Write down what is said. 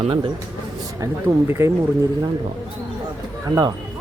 വന്നിട്ടുണ്ട്. അതിന് തുമ്പിക്കൈ മുറിഞ്ഞിരിക്കണുണ്ടോ? കണ്ടോ?